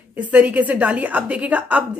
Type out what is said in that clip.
इस तरीके से डालिए। अब देखिएगा, अब